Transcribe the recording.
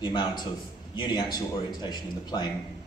The amount of uniaxial orientation in the plane.